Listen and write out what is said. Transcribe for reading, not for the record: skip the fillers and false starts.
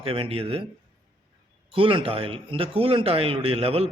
வேண்டியது coolant oil. இந்த coolant ஆயிலுடைய level.